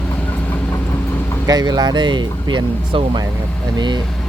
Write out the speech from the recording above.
ใกล้เวลาได้เปลี่ยนโซ่ใหม่นะครับ อันนี้